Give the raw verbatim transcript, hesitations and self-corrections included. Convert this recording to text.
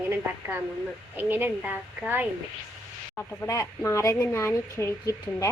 എങ്ങനെ ഉണ്ടാക്കാമെന്ന്, എങ്ങനെ ഉണ്ടാക്കുക എന്ന്. അപ്പോൾ ഇവിടെ നാരങ്ങ ഞാൻ കഴുകിയിട്ടുണ്ട്.